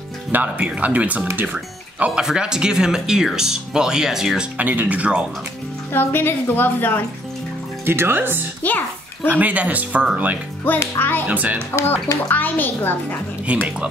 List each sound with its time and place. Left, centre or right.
0.3 s speech: right; by 4.5 s centre
4.6 s speech: right
5.9 s a woman's voice: left
7.8 s speech: right
8.6 s a child's voice: left
9.3 s speech: right
10.6 s a woman's voice: left
11.2 s speech: right
11.7 s a woman's voice: left
13.5 s speech: centre